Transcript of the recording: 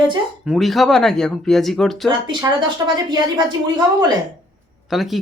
হয়েছে? মুড়ি খাবা নাকি এখন পেঁয়াজি করছো? রাত্রি 10:30 বাজে পেঁয়াজি ভাজছি, মুড়ি খাবো বলে? তাহলে কি?